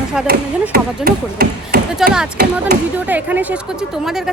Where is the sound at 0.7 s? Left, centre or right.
Right.